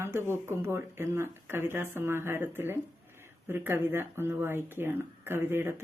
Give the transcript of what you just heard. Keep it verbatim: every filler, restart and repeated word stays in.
പൂക്കുമ്പോൾ എന്ന കവിതാ സമാഹാരത്തിലെ ഒരു കവിത ഒന്ന് വായിക്കുകയാണ്. കവിതയുടെ.